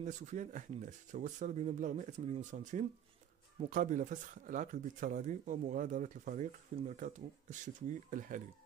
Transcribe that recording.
سفيان أحناش توصل بمبلغ 100 مليون سنتيم مقابل فسخ العقد بالتراضي ومغادرة الفريق في الميركاتو الشتوي الحالي.